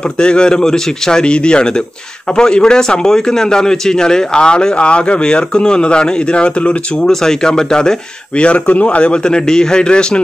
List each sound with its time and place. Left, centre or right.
0.2 s a man's voice: centre
7.1 s a man's voice: centre
8.4 s a man's voice: left